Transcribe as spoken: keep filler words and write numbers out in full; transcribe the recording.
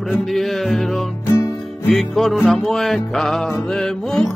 Prendieron y con una mueca de mujer.